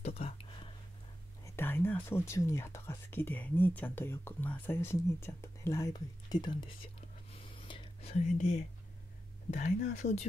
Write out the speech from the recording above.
とかダイナソージュニアとか好きで、兄ちゃんとよく、正義兄ちゃんとねライブ行ってたんですよ。それでダイナソージュ